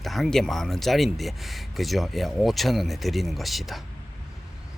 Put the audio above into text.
한 개 10,000원짜리인데, 그죠? 예, 5,000원에 드리는 것이다.